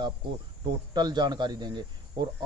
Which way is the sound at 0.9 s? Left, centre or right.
Right.